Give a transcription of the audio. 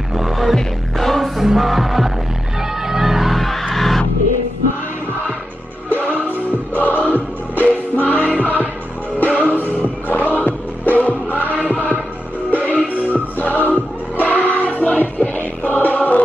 If my heart goes cold, if my heart goes cold, oh, my heart breaks slow. That's what it's made for.